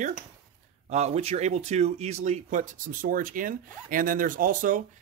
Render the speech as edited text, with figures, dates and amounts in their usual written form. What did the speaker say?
Here, which you're able to easily put some storage in. And then there's also